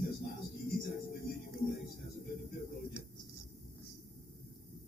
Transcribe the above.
Keselowski, he's actually leading the race, hasn't been to pit road yet.